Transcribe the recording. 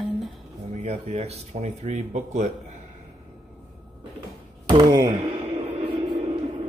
And we got the X-23 booklet. Boom.